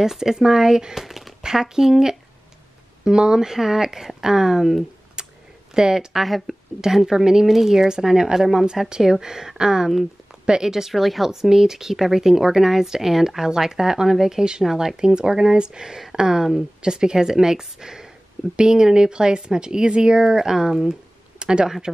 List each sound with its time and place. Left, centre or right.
0.0 s speech: centre
1.0 s a sound: centre
1.4 s speech: centre
5.2 s a sound: right
5.8 s speech: centre
6.1 s speech: centre
7.1 s a woman's voice: centre
10.9 s speech: centre
15.0 s speech: centre
21.9 s speech: centre